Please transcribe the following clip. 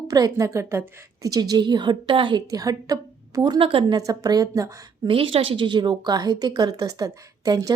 प्रयत्न करतात. तिचे जेही हट्ट आहे ते हट्ट पूर्ण करण्याचा प्रयत्न मेष राशीचे जे लोक आहेत ते करत असतात. त्यांच्या.